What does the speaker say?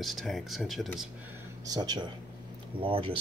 This tank, since it is such a larger